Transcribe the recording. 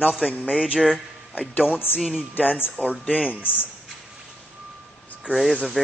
Nothing major. I don't see any dents or dings. This gray is a very